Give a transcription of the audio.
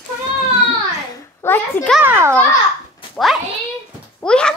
Come on. Let's go. What? We have